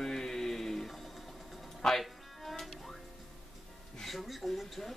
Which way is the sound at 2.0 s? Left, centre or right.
Centre.